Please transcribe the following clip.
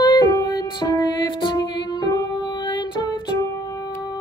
Silent lifting mind I've tried.